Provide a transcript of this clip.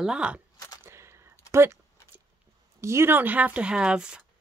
But you don't have to have